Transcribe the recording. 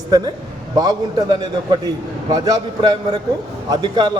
బాగుంటుంది అనేది ఒకటి ప్రజాభిప్రాయం మేరకు అధికారుల.